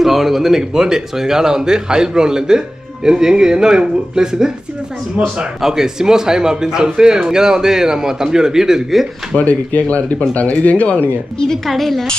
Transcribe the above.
So அவனுக்கு வந்து இன்னைக்கு பர்த்டே. ஸோ இதுக்காக நான் வந்து ஹைல்ப்ரௌன்லேருந்து எங்கே என்ன பிளேஸ் இது? ஓகே, சிமோஸ் ஹைம் அப்படின்னு சொல்லிட்டு இங்கே தான் வந்து நம்ம தம்பியோட வீடு இருக்குது. பர்த்டேக்கு கேக்லாம் ரெடி பண்ணிட்டாங்க. இது எங்கே வாங்குனீங்க? இது கடையில்.